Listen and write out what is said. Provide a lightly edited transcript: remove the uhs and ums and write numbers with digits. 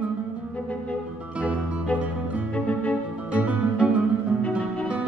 (no speech)